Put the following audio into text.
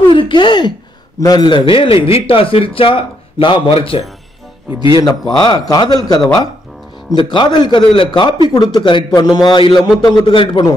இருக்கே. நல்ல வேலை ரீட்டா சிரிச்சா, நான் மறைச்சேன். இது என்னப்பா காதல் கதவா? இந்த காதல் கதவுல காப்பி கொடுத்து கரெக்ட் பண்ணுமா இல்ல முத்தம் கொடுத்து கரெக்ட் பண்ணுமா?